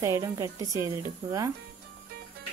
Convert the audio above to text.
സൈഡും കട്ട് ചെയ്തെടുക്കുക.